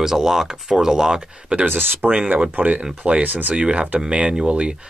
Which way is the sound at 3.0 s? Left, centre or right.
Right.